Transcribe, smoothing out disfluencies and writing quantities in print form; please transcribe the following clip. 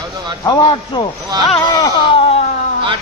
825.